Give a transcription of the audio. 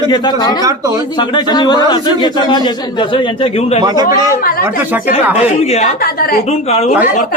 घेता का? स्वीकारतोय. सगळ्याच्या निवेदन असंच घेता का, जसं यांच्या घेऊन राहिले? माझ्याकडे अर्ज शाखेचं आहे. बसून घ्या, उठून काढून.